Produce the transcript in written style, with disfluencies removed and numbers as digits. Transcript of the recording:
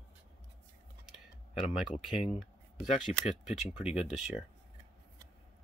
Got a Michael King, who's actually pitching pretty good this year.